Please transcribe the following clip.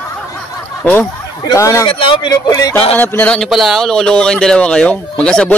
Oh, Pinupulikat lang ako, pinupulikat. Tanga na, pinarak nyo pala ako. Loko-loko kayong dalawa kayo. Magkasabot.